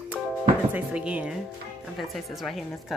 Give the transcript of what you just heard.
I'm gonna taste it again. I'm gonna taste this right here in this cup.